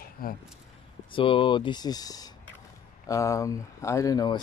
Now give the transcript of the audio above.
So this is I don't know.